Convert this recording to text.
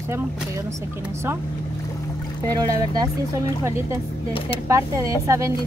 Porque yo no sé quiénes son, pero la verdad sí soy muy feliz de ser parte de esa bendición.